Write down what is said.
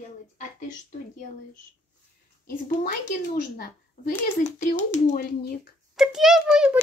А ты что делаешь? Из бумаги нужно вырезать треугольник. Так я его и